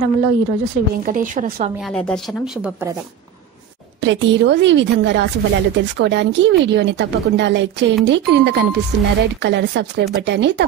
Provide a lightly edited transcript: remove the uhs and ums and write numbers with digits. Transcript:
ఈరోజు శ్రీ వెంకటేశ్వర స్వామి ఆలయ దర్శనం శుభప్రదం. ప్రతిరోజు ఈ విధంగా రాశి ఫలాలు తెలుసుకోవడానికి వీడియోని తప్పకుండా లైక్ చేయండి. క్రింద కనిపిస్తున్న red colour subscribe బటన్ని.